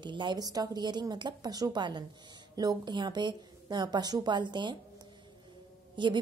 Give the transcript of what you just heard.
Live stock rearing मतलब पशुपालन, लोग यहाँ पे पशु पालते हैं, ये भी।